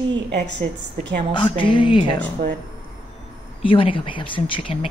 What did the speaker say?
Exits the camel spin, catch foot. You want to go pick up some chicken?